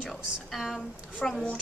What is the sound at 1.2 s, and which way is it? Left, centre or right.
Speech, centre.